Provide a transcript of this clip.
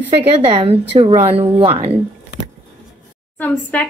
Configure them to run 1. Some spec.